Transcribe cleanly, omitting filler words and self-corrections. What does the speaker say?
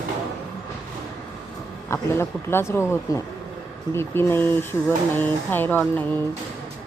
आपल्याला कुठलाच रोग होत नाही. BP नाही, शुगर नाही, थायरॉइड नाही.